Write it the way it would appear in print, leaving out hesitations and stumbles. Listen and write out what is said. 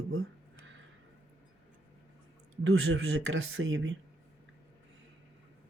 Дуже вже красиві.